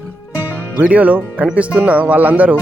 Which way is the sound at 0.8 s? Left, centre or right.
Centre.